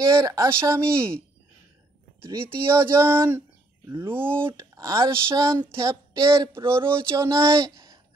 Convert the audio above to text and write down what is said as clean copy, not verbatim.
আসামি। তৃতীয়জন লুট, আরসান, থেফটের প্ররোচনায়।